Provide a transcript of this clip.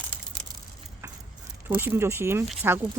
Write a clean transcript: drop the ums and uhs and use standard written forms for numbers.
조심조심 자구.